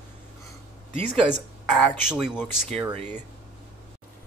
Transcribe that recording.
These guys actually look scary.